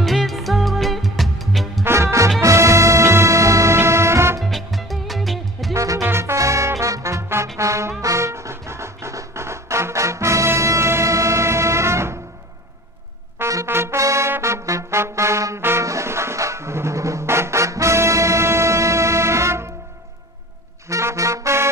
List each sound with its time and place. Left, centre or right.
0.0 s music: centre
1.9 s music: right
4.4 s music: centre
5.7 s music: right
13.4 s trumpet: right
13.7 s trumpet: right
14.4 s trombone: right
20.9 s music: right